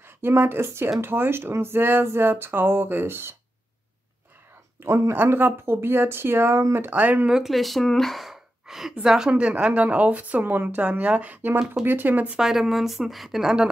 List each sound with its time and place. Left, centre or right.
0.4 s speech: right
4.8 s speech: right
5.1 s speech: right
7.0 s speech: right
7.4 s a woman's voice: centre
9.3 s speech: right
10.8 s speech: right
11.8 s speech: right
12.4 s a woman's voice: centre